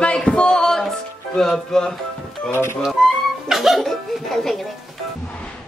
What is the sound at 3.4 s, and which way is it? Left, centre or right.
Speech, centre.